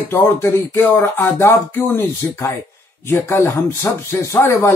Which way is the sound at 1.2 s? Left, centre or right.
Left.